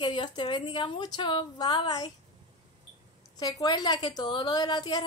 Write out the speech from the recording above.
Que Dios te bendiga mucho. Bye bye. Recuerda que todo lo de la tierra